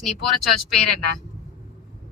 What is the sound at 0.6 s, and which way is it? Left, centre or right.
Speech, left.